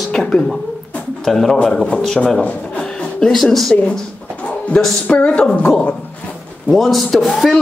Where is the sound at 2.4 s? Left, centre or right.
Left.